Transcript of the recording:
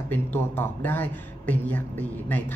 เป็นตัวตอบได้เป็นอย่างดีใน